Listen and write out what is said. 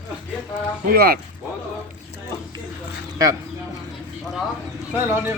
สุดยอด ครับ ใช่แล้วเนี่ย